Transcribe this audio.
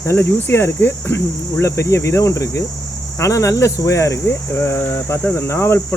நல்ல ஜூஸியாக இருக்குது. உள்ள பெரிய விதம் ஒன்று இருக்குது. ஆனால் நல்ல சுவையாக இருக்குது. பார்த்தா அந்த நாவல்.